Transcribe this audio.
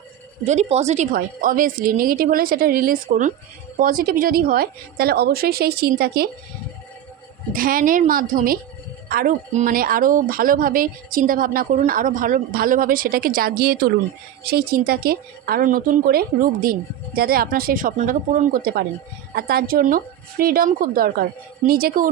যদি পজিটিভ হয়, obviously negative হলে সেটা রিলিজ করুন। পজিটিভ যদি হয় তাহলে অবশ্যই সেই চিন্তাকে ধ্যানের মাধ্যমে আরও, মানে আরও ভালোভাবে চিন্তাভাবনা করুন, আরও ভালোভাবে সেটাকে জাগিয়ে তুলুন, সেই চিন্তাকে আরও নতুন করে রূপ দিন, যাতে আপনার সেই স্বপ্নটাকে পূরণ করতে পারেন। আর তার জন্য ফ্রিডম খুব দরকার, নিজেকে।